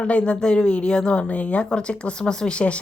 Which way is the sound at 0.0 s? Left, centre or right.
Left.